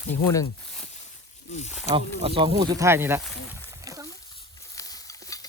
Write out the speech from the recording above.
นี่หูหนึ่ง เอาสองหูสุดท้ายนี่ละ